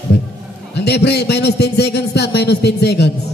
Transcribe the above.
Andi, pre, minus 10 seconds tan, minus 10 seconds.